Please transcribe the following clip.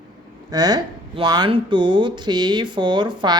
হ্যাঁ, 1 2 3 4 5।